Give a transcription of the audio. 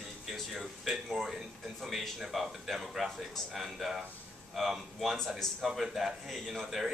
Gives you a bit more information about the demographics. And once I discovered that, hey, you know, there